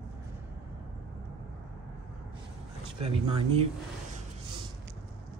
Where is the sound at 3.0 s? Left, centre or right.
Centre.